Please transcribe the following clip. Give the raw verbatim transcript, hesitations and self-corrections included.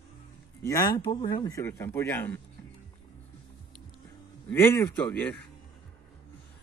Ja po Bożemu się rozstałem, powiedziałem, wierzysz w to, wiesz.